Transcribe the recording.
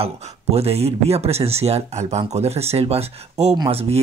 Puede ir vía presencial al banco de reservas o más bien.